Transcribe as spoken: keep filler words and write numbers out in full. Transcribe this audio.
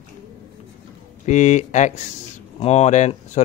P X more than, sorry.